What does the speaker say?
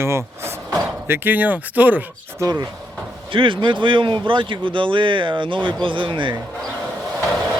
Нього. Який в нього? Сторож? Сторож. Чуєш, ми твоєму братіку дали новий позивний.